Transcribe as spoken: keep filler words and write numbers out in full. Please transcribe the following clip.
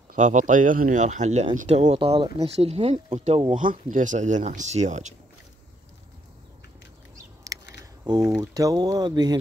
خاف اطيرهن ويرحن، لأن تو طالع نسلهن وتو ها جاي يصعدن على السياج وتو بيهن.